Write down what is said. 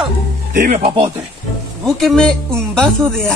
Dime, papote. Búsqueme un vaso de